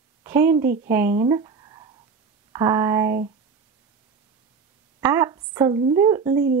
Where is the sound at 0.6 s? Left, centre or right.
Right.